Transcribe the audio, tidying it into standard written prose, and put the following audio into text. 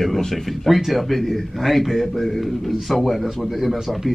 Yeah, we're gonna say 50,000. Retail 50. I ain't pay it, but so what? That's what the MSRP.